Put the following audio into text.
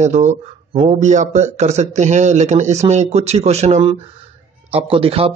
हैं तो वो भी आप कर सकते हैं, लेकिन इसमें कुछ ही क्वेश्चन हम आपको दिखा।